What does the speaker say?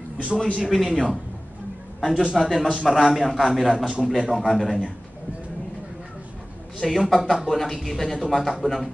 Gusto ko isipin ninyo, ang Diyos natin, mas marami ang camera at mas kumpleto ang camera niya. Sa iyong pagtakbo, nakikita niya tumatakbo ng